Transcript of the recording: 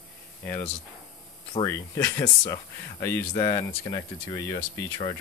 And it's free, so I use that, and it's connected to a USB charger.